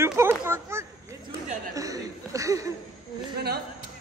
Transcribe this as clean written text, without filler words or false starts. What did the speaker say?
Fuck, fuck, fuck. ये छूट जाता है इसमें ना।